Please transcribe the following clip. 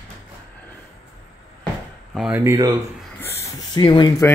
I need a ceiling fan.